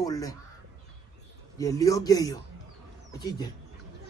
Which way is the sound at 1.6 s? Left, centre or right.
Centre.